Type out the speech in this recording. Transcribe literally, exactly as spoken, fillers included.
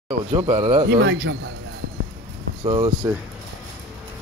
Will jump out of that. though. He might jump out of that. So let's see.